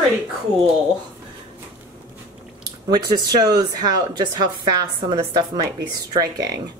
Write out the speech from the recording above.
Pretty cool. Which just shows just how fast some of the stuff might be striking.